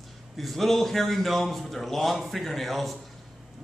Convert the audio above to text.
These little hairy gnomes with their long fingernails.